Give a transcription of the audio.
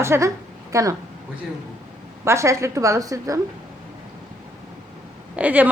বাসায় না কেন? বাসায় আসলে একটু ভালো ছিল। এই যে।